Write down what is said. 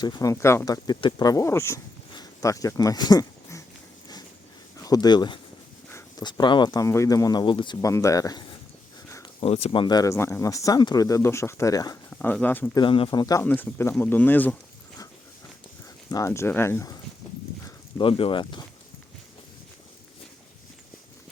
Франка отак піти праворуч, так як ми ходили, то справа там вийдемо на вулицю Бандери. Вулиця Бандери, знає, у нас з центру йде до Шахтаря. Але зараз ми підемо на Франка вниз, ми підемо донизу на Джерельну, до бювету.